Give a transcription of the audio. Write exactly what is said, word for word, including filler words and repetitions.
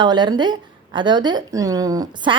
அதாவது.